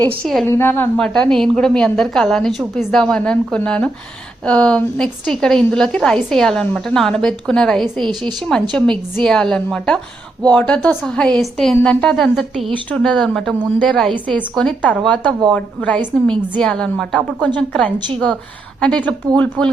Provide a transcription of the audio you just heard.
వేసి వెళ్ళినాను అనమాట. నేను కూడా మీ అందరికి అలానే చూపిద్దామని అనుకున్నాను. నెక్స్ట్ ఇక్కడ ఇందులోకి రైస్ వేయాలన్నమాట. నానబెట్టుకున్న రైస్ వేసేసి మంచిగా మిక్స్ చేయాలన్నమాట. వాటర్తో సహా వేస్తే ఏంటంటే అది అంత టేస్ట్ ఉండదు అనమాట. ముందే రైస్ వేసుకొని తర్వాత రైస్ని మిక్స్ చేయాలన్నమాట. అప్పుడు కొంచెం క్రంచీగా, అంటే ఇట్లా పూలు పూలు.